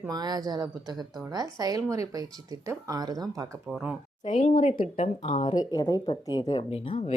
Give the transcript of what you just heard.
மாயாஜால புத்தகத்தோட செயல்முறை பயிற்சி திட்டம் 6 தான் பார்க்க போகிறோம். செயல்முறை திட்டம் 6 எதை பற்றியது அப்படின்னா,